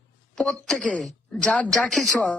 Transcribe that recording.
প্রত্যেকে যার যা কিছু।